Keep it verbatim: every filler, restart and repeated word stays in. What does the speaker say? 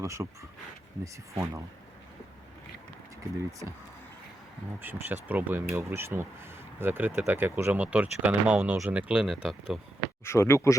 Щоб не сифонило. Тільки дивіться. Ну, в общем, зараз спробуємо його вручну закрити, так як уже моторчика нема, воно вже не клине так то. Що, люк уже.